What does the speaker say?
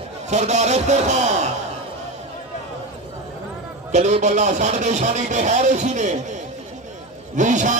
सरदार अख्तर खान कलीम अल्लाह साडे शानी ते है रशी ने। ज़ीशान।